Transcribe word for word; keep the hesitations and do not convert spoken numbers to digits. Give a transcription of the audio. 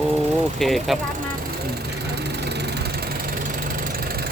โอเคครับ ไปรับมา อืม